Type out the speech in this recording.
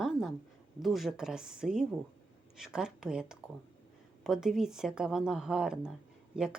Нам дуже красиву шкарпетку. Подивіться, яка вона гарна, яка.